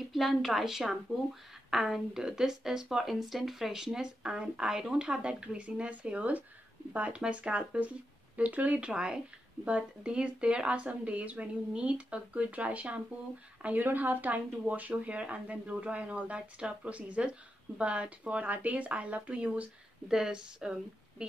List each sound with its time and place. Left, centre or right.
0.1 s a woman's voice: centre
20.1 s speech: centre